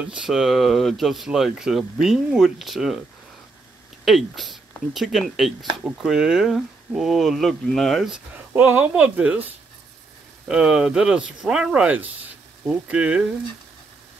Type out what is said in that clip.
It's just like a bean with eggs, chicken eggs. Okay. Oh, look nice. Well, how about this? That is fried rice. Okay.